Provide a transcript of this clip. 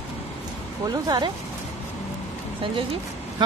बोलूं सारे? संजय जी।